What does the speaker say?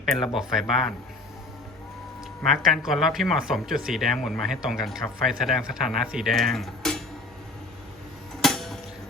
เป็นระบบไฟบ้าน mark การกวนรอบที่เหมาะสมจุดสีแดงหมุนมาให้ตรงกันครับ ไฟแสดงสถานะสีแดง